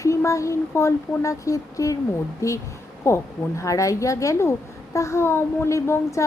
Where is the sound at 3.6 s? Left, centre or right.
Left.